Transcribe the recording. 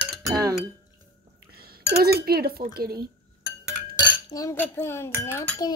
Yours is beautiful, Kitty. Now I'm going to put on the napkin.